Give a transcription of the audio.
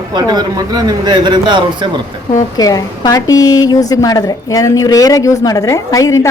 Party wear ಮಾಡಿದ್ರೆ ನಿಮ್ಗೆ 5ರಿಂದ 6 ವರ್ಷ ಬರುತ್ತೆ. Okay, party use ಮಾಡಿದ್ರೆ, ನೀವು ರೇರಾಗಿ ಯೂಸ್ ಮಾಡಿದ್ರೆ 5ರಿಂದ.